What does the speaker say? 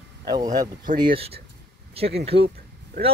I will have the prettiest chicken coop in